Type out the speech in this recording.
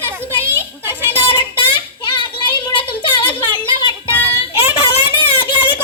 सासूबाई, कशाला ओरडता? ह्या आगलावीमुळे तुमचा आवाज वाढला वाटतं. ए भवानी, आगलावी.